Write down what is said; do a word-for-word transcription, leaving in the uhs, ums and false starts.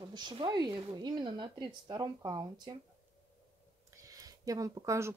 Вышиваю я его именно на тридцать втором каунте. Я вам покажу.